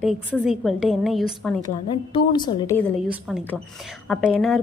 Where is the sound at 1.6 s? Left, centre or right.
Centre.